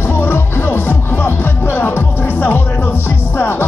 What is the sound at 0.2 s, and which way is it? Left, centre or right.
Music, left.